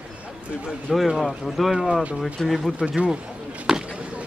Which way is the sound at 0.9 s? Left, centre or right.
Centre.